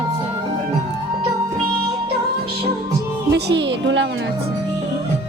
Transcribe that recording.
বেশি ঢোলা মনে হচ্ছে।